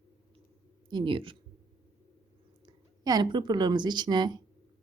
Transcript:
iniyorum. Yani pırpırlarımızı içine.